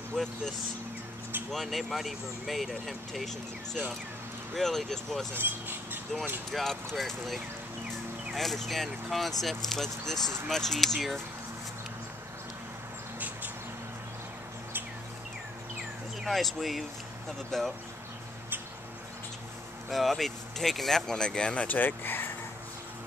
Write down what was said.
With this one, they might even made a Hemptations himself. Really just wasn't doing the job correctly. I understand the concept, but this is much easier. It's a nice weave of a belt. Well, I'll be taking that one again, I take.